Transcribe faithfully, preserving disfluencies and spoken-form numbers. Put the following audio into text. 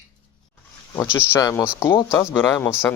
Очищаємо скло та збираємо все.